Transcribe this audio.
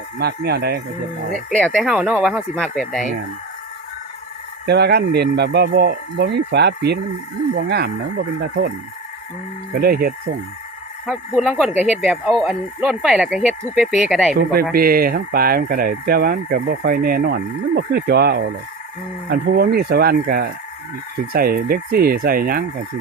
มักแนวใดก็เฮ็ดเอา แล้วแต่เฮาเนาะว่าเฮาสิมักแบบใด แม่น แต่ว่าคันเล่นแบบว่าบ่มีฝาปิด มันบ่งามนะ มันบ่เป็นตาทน ก็เลยเฮ็ดทรง เฮาผู้ลางคนก็เฮ็ดแบบเอาอันลนไฟแล้วก็เฮ็ดทูเปๆ ก็ได้ ทู แม่นบ่คะ เปๆ ทั้งปลายมันก็ได้ แต่ว่ามันก็บ่ค่อยแน่นอน มันบ่คือจ่อเอาหรอก อันผู้บ่มีสว่านก็สิใช้เล็กซี่ใช้หยังก็สิ